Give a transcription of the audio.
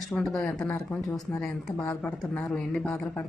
ఉంటుందో, ఎంత నరకం చూస్తున్నారు, ఎంత బాధపడుతున్నారు, ఎన్ని బాధలు పడుతున్నారు.